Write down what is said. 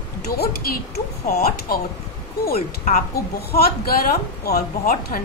Don't eat too hot or cold. आपको बहुत गर्म और बहुत ठंडा।